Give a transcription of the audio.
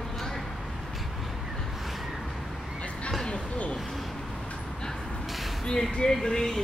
Hij is echt een mongool. 4 keer 3.